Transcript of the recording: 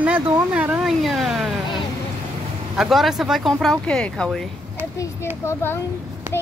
Né, do Homem-Aranha. Agora você vai comprar o quê, Cauê? Eu preciso comprar um.